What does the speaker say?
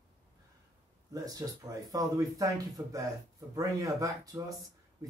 Let's just pray. Father, we thank you for Beth, for bringing her back to us. We